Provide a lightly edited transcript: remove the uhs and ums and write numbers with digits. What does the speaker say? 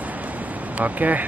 Oke.